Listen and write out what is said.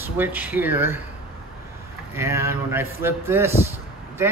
Switch here, and when I flip this